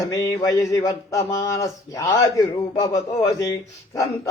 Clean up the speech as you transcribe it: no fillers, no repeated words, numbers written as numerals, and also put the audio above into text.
మే వయసి వర్తమానస్యాది రూపవతోసి.